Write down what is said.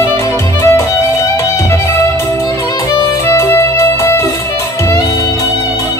(no speech)